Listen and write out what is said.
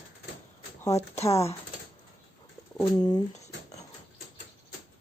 Hothah,